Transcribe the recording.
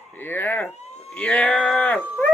Yeah! Yeah!